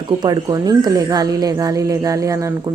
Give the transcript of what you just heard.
పడుకొని ఇంకా లెగాలి లెగాలి లెగాలి అని అనుకుంటూ.